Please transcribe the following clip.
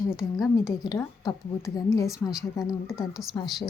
ఈ విధంగా మీ దగ్గర పప్పు గుత్తి కానీ లేదా స్మాషర్ కానీ ఉంటే దాంతో స్మాష్.